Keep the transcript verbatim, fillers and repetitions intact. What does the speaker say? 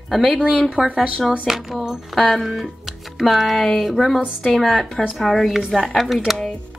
A Maybelline Porefessional sample. Um, my Rimmel Stay Matte Pressed Powder, use that every day.